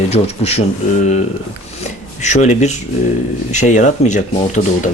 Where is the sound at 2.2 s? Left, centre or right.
Left.